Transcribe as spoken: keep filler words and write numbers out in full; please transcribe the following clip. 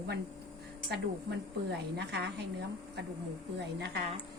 มัน กระดูกมันเปื่อยนะคะ ให้เนื้อกระดูกหมูเปื่อยนะคะ